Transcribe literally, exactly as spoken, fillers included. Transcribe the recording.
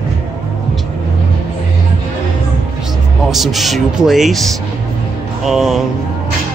Awesome shoe place. Um.